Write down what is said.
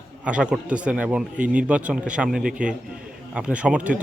আশা করতেছেন এবং এই নির্বাচনকে সামনে রেখে আপনি সমর্থিত?